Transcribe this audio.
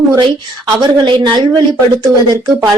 முறை அவர்களை நல்வழிப்படுத்துவதற்கு பல.